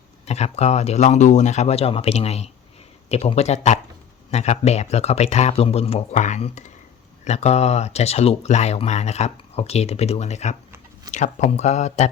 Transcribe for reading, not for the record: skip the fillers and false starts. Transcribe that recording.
นะครับ ก็เดี๋ยวลองดูนะครับว่าจะออกมาเป็นยังไง เดี๋ยวผมก็จะตัดนะครับแบบแล้วก็ไปทาบลงบนหัวขวาน แล้วก็จะฉลุลายออกมานะครับ โอเค เดี๋ยวไปดูกันเลยครับ ครับผมก็ตัด